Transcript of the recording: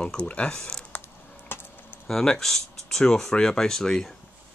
One called F. Now, the next two or three are basically